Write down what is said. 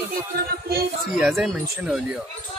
See, as I mentioned earlier,